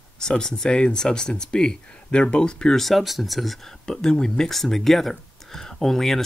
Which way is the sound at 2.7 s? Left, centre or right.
Centre.